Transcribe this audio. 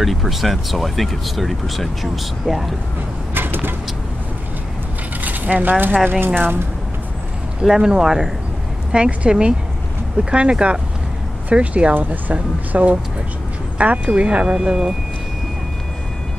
30%, so I think it's 30% juice. Yeah. And I'm having lemon water. Thanks, Timmy. We kind of got thirsty all of a sudden. So after we have our little